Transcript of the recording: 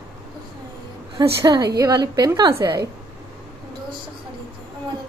अच्छा, ये वाली पेन कहाँ से आई? दोस्त से खरीदे। हमारा।